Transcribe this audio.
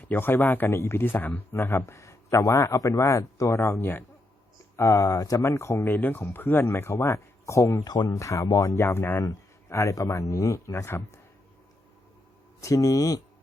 เดี๋ยวค่อยว่ากันใน EP ที่ 3 นะครับ แต่ว่าเอาเป็นว่าตัวเราเนี่ย จะมั่นคงในเรื่องของเพื่อนหมายความว่าคงทนถาวรยาวนานอะไรประมาณนี้นะครับ ทีนี้